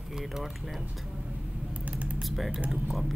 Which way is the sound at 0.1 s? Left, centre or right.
Centre.